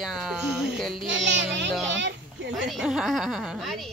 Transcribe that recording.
Ay, qué lindo.